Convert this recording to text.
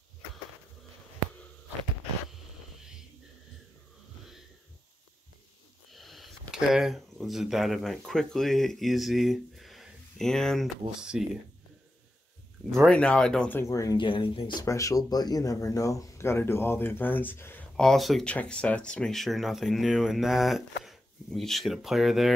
Okay, we'll do that event quickly, easy, and we'll see. Right now, I don't think we're going to get anything special, but you never know. Got to do all the events. Also check sets, make sure nothing new in that. We just get a player there.